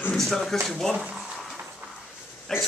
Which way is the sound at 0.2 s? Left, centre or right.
Centre.